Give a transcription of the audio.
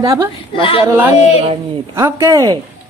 Ada apa? Masih ada langit. Langit. Oke.